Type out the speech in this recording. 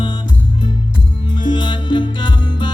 เหมือนดังกำบ